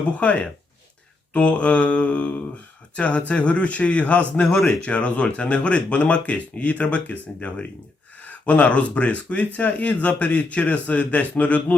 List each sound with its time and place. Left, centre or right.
0.2 s speech: left
4.4 s speech: centre
4.8 s speech: left